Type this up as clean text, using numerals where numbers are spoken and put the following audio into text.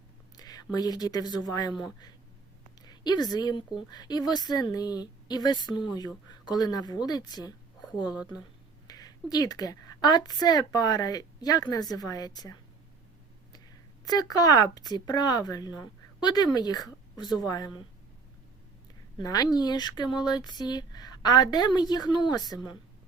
Ми їх, діти, взуваємо і взимку, і восени, і весною, коли на вулиці холодно. Дітки, а це пара як називається? Це капці, правильно. Куди ми їх взуваємо? На ніжки, молодці. А де ми їх носимо?